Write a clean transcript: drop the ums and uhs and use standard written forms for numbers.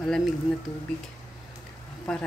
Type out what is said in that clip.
Malamig na tubig. Para